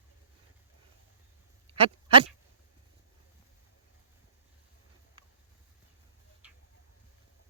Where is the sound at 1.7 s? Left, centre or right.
Centre.